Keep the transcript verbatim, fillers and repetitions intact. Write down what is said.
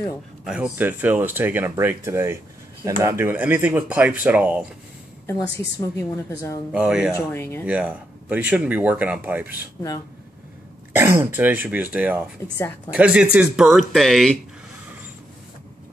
I hope that Phil is taking a break today and not doing anything with pipes at all. Unless he's smoking one of his own and Oh, yeah. enjoying it. Yeah. But he shouldn't be working on pipes. No. Today should be his day off. Exactly. Because it's his birthday.